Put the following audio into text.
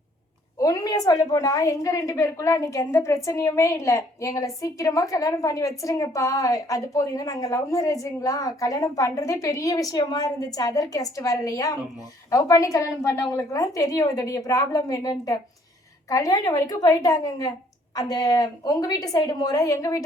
உண்மையை சொல்ல போனா எங்க ரெண்டு பேருக்குள்ள அன்னைக்கு எந்த பிரச்சனையுமே இல்லை. எங்களை சீக்கிரமா கல்யாணம் பண்ணி வச்சிருங்கப்பா, அது போதும். ஏன்னா நாங்க லவ் மேரேஜுங்களா, கல்யாணம் பண்றதே பெரிய விஷயமா இருந்துச்சு. அதர் கேஸ்ட் வரலையா, லவ் பண்ணி கல்யாணம் பண்ணவங்களுக்குலாம் தெரியும் இதோடைய ப்ராப்ளம் என்னன்ட்டு. கல்யாணம் வரைக்கும் போயிட்டாங்கங்க. அந்த உங்க வீட்டு சைடு முறை எங்க வீட்டு.